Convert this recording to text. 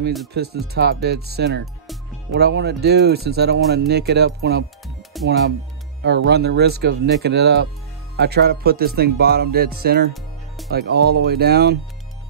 Means the piston's top dead center. What I want to do, since I don't want to nick it up or run the risk of nicking it up, I try to put this thing bottom dead center, like all the way down.